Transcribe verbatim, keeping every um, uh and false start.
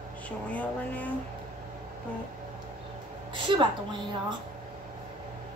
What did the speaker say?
Showing y'all right now, but she about to win, y'all.